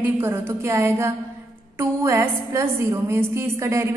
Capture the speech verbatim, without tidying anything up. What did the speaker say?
करो तो क्या आएगा? Two s plus zero, means कि इसका डेरिवेटिव।